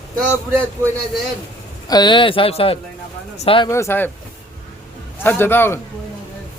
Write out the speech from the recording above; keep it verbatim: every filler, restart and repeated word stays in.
તો પૂરે કોઈ ના જાય. એ સાહેબ, સાહેબ, સાહેબ, એ સાહેબ, સાહેબ, જતા આવો.